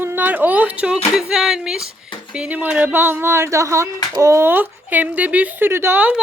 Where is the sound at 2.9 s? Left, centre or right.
Right.